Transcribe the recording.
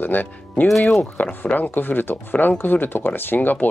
でね、ニューヨークからフランクフルト、フランクフルトからシンガポール。